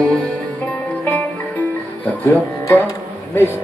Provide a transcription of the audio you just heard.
Der Körper nicht.